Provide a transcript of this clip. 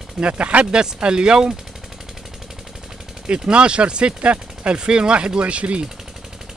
نتحدث اليوم 12/6/2021.